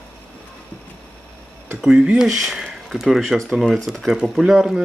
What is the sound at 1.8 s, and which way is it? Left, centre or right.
Speech, centre.